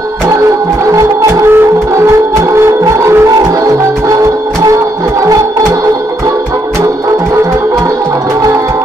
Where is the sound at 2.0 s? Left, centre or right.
Right.